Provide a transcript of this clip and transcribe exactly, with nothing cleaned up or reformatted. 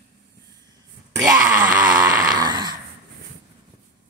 Blah!